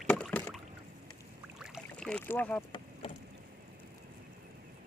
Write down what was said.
อีกตัวครับ